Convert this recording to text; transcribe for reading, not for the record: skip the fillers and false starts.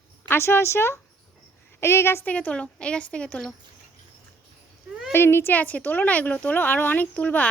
আসো আসো, এই যে এই গাছ থেকে তোলো, এই গাছ থেকে তোলো, এই যে নিচে আছে, তোলো না এগুলো, তোলো, আরও অনেক তুলবা।